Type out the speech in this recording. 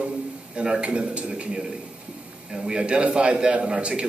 And our commitment to the community. And we identified that and articulated.